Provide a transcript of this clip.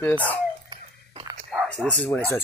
This. So this is when it starts.